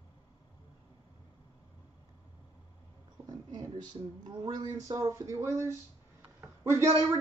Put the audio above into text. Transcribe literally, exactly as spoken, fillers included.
Glenn Anderson, brilliant auto for the Oilers. We've got a